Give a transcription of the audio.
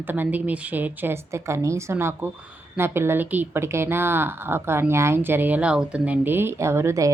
కొంతమందికి మీరు షేర్ చేస్తే కనీసం నాకు నా పిల్లలకి ఇప్పటికైనా ఒక న్యాయం జరిగేలా అవుతుందండి. ఎవరు.